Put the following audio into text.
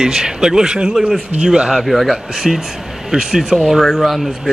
Like, look at this view I have here. I got the seats. There's seats all right around this.